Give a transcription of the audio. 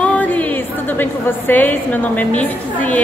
Amores, tudo bem com vocês? Meu nome é Mirtes e